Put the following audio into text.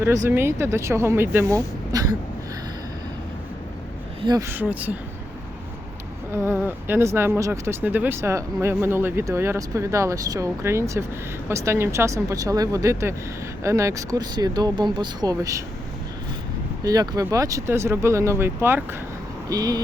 Ви розумієте, до чого ми йдемо? Я в шоці. Я не знаю, може, хтось не дивився моє минуле відео. Я розповідала, що українців останнім часом почали водити на екскурсії до бомбосховищ. Як ви бачите, зробили новий парк і.